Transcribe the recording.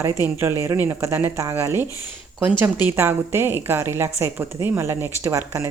అయితే ఇంట్లో లేరు, నేను ఒక్కదాన్నే తాగాలి. కొంచెం టీ తాగితే ఇక రిలాక్స్ అయిపోతుంది, మళ్ళీ నెక్స్ట్ వర్క్ అనేది.